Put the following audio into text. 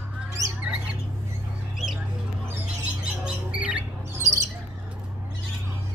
(no speech)